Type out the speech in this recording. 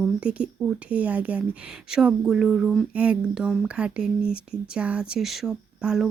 ঘুম থেকে উঠেই আগে আমি সবগুলো রুম একদম খাটের নিচ যা আছে সব ভালো।